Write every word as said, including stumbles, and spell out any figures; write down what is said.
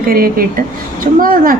ശർക്കരയൊക്കെ ഇട്ട് ചുമ്മാ.